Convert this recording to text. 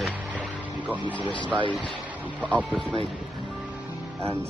And got me to this stage and put up with me. And